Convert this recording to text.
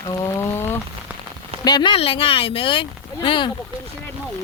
โอ้ แบบนั้นแหละง่ายแม่เอ้ย เออ ก็บ่ขึ้น 11 โมง